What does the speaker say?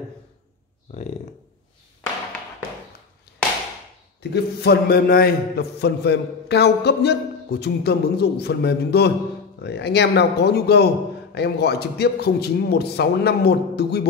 Đấy. Thì cái phần mềm này là phần mềm cao cấp nhất của trung tâm ứng dụng phần mềm chúng tôi. Đấy, anh em nào có nhu cầu anh em gọi trực tiếp 091651 4Q4.